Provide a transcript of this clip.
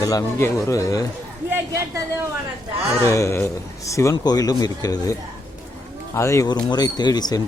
எல்லாம் இங்கே ஒரு சிவன் கோயிலும் இருக்கிறது. அதை ஒரு முறை தேடி சென்று.